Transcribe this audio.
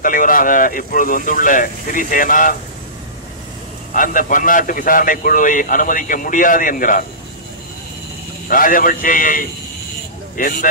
தலைவராக இப்பொழுது வந்துள்ள சிறிசேனா அந்த பன்னாட்டு விசாரணை குழுவை அனுமதிக்க முடியாது என்கிறார். ராஜபட்சேயை எந்த